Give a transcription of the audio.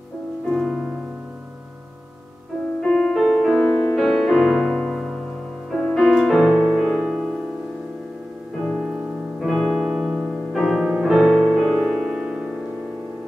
(no speech)